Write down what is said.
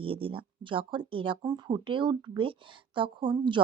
দিয়ে দিলাম। যখন এরকম ফুটে উঠবে তখন।